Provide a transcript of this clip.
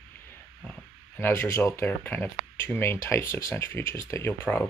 And as a result, there are kind of two main types of centrifuges that you'll probably